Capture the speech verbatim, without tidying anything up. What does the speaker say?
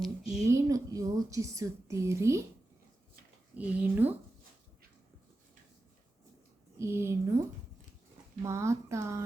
ಏನು ಯೋಚಿಸುತ್ತೀರಿ? ಏನು ಏನು ಮಾತಾ.